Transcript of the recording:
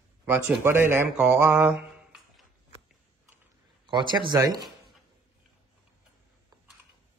Và chuyển qua đây là em có chép giấy.